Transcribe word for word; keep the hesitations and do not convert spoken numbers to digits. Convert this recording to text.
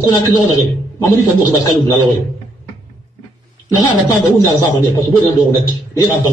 Conakry no na Mamadi fa mo ba kalu na lo. Na ga pa ba una ba ba ne parce que bo na do na ki. Ne ga.